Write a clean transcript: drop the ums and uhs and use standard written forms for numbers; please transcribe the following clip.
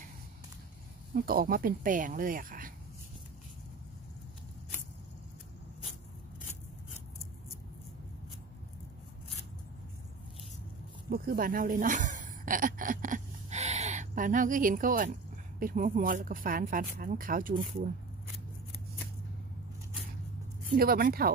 มันก็ออกมาเป็นแป้งเลยอะค่ะ บ่คือบ้านเฮาเลยเนาะ บ้านเฮาคือเห็นเขาเป็นหัวๆ แล้วก็ฝาน ฝาน ฝาน ขาวจูนพูน หรือว่ามันเฒ่า